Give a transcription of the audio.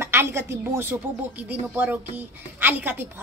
अलिकति बोसो पो बोकिदिनु पर्यो कि अलिकति।